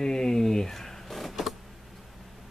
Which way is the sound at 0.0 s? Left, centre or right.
Centre.